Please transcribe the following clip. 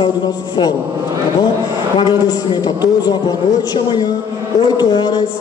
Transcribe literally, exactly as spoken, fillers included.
Do nosso fórum, tá bom? Um agradecimento a todos, uma boa noite. Amanhã, oito horas.